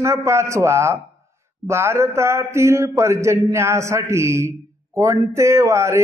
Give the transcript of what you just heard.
पाचवा, भारतातील पर्जन्यासाठी कोणते वारे?